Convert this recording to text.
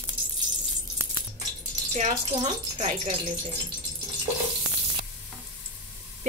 प्याज को हम फ्राई कर लेते हैं।